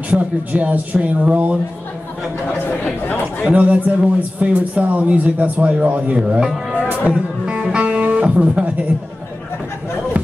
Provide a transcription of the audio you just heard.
Trucker jazz train rolling. I know that's everyone's favorite style of music. That's why you're all here, right? All right.